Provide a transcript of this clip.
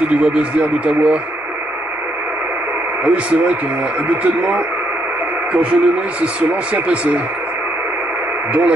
Du WebSDR d'Ottawa. Ah oui, c'est vrai que habituellement, quand je le mets, c'est sur l'ancien PC, dont la